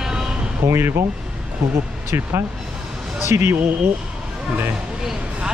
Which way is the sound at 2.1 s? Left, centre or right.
Right.